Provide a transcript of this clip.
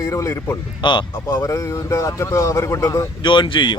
ഇരിപ്പുണ്ട്. അപ്പൊ അവര് ഇതിന്റെ അറ്റത്ത് അവർ കൊണ്ടുവന്ന് ജോയിൻ ചെയ്യും.